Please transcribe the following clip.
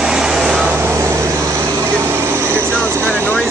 You can tell it's kind of noisy.